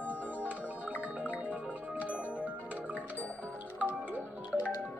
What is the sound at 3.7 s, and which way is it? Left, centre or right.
Music, right.